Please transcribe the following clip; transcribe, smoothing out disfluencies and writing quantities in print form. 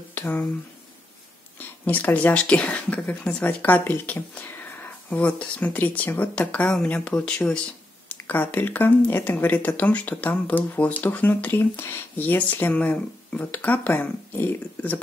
Не скользяшки, как их назвать, капельки. Вот, смотрите, вот такая у меня получилась капелька. Это говорит о том, что там был воздух внутри. Если мы вот капаем и